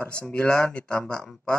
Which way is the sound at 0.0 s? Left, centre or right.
Centre.